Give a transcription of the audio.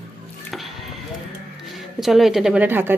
চলো এটা এবারে ঢাকা।